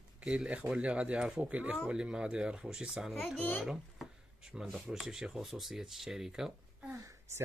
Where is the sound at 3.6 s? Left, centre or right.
Centre.